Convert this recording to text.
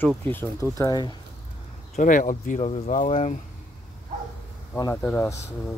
Pszczółki są tutaj. Wczoraj odwirowywałem. Ona teraz